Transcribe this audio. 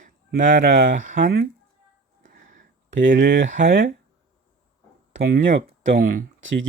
나라한 벨할 동력동.